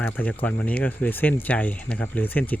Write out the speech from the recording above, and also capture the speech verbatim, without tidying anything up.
มาพยากรณ์วันนี้ก็คือเส้นใจนะครับ หรือเส้นจิต